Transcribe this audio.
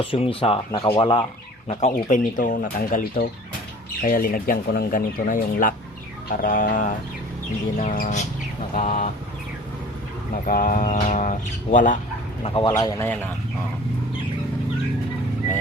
Yung isa nakawala, naka-open ito, natanggal ito. Kaya linagyan ko ng ganito na yung lock para hindi na nakawala yan na yan ah. Oh.